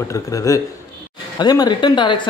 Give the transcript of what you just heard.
இருக்கிறது. அதே மாதிரி ரிட்டன் டைரக்ஷன்.